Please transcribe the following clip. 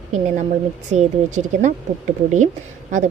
പിന്നെ നമ്മൾ മിക്സ് ചെയ്ത് വെച്ചിരിക്കുന്ന പുട്ടുപൊടിയും.